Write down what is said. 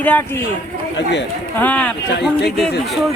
বিরাটই। আজকে? হ্যাঁ, প্রথম দিকে ভীষণ।